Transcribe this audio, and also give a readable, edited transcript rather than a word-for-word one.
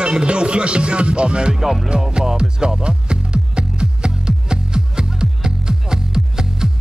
Bare med vi gamle og bare bli skada.